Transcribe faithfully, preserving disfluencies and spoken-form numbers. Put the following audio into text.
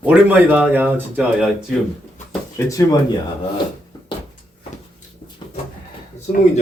오랜만이다. 야, 진짜 야, 지금 며칠 만이야. 수능이.